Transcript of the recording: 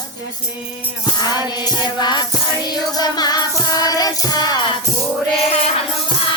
છે. અરે એવા કળિયુગમાં પરચા પૂરે. હનુમાન.